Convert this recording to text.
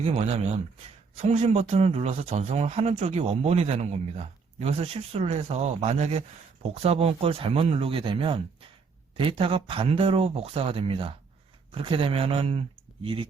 이게 뭐냐면 송신 버튼을 눌러서 전송을 하는 쪽이 원본이 되는 겁니다. 여기서 실수를 해서 만약에 복사본 걸 잘못 누르게 되면 데이터가 반대로 복사가 됩니다. 그렇게 되면은 일이